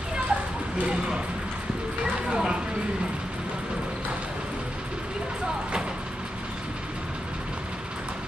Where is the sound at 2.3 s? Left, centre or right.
Centre.